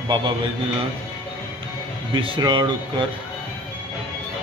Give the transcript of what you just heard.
Baba Vaidyanath Bisradkar.